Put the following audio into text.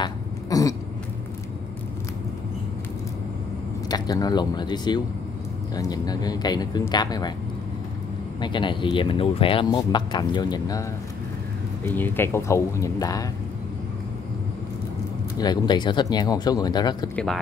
Cắt cho nó lùn lại tí xíu cho nhìn nó cái cây nó cứng cáp mấy bạn. Mấy cái này thì về mình nuôi khỏe lắm, mốt mình bắt cành vô nhìn nó y như cây cổ thụ, nhìn đã. Với lại cũng tùy sở thích nha, có một số người người ta rất thích cây bài.